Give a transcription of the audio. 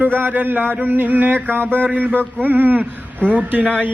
കൂട്ടുകാരെല്ലാരും നിന്നെ കബറിൽ വെക്കും. കൂട്ടിനായി.